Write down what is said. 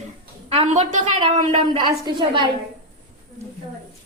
আম ভর্তা খাইলাম আমরা আজকে সবাই।